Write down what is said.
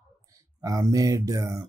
made.